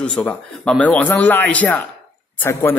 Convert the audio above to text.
手法，把门往上拉一下才关得。